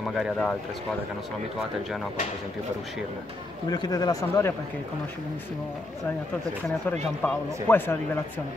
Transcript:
Magari ad altre squadre che non sono abituate, il Genoa ha qualcosa in più per uscirne. Ti voglio chiedere della Sampdoria perché conosci benissimo l'allenatore, l'ex allenatore Giampaolo. Sì. Può essere la rivelazione?